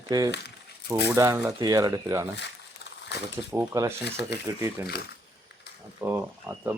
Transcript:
പൂടാനുള്ള തയ്യാറെടുപ്പിലാണ്. കുറച്ച് പൂ കളക്ഷൻസൊക്കെ കിട്ടിയിട്ടുണ്ട്. അപ്പോൾ അത്തം.